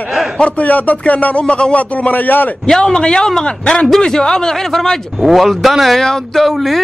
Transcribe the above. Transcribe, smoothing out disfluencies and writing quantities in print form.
Horta yaa dadkeennaan u maqan? Waa dulmanayaale. Yaa u maqan? Yaa u maqan? Qaran dumis aa madaxweyne Farmaajo. Waldanaya dawli.